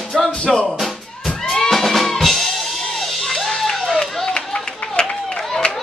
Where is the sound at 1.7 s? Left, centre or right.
Centre.